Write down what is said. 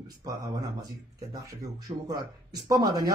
اسپہ اوانا مزید کیہ دخ ݯاکیکو کوششو مو کورار۔ اسپہ معدنیات۔